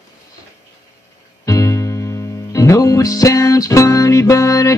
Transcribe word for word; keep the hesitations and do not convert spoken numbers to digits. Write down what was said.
No, it sounds funny, but I